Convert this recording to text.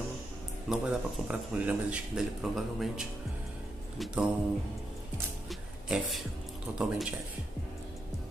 Não vai dar pra comprar com gemas skin dele provavelmente. Então, F, totalmente F.